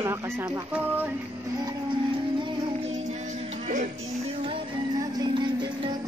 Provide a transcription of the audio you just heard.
Mga kasama ko.